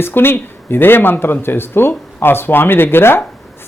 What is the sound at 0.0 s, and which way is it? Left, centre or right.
Speech, left.